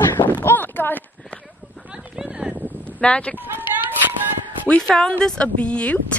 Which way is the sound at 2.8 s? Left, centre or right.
Left.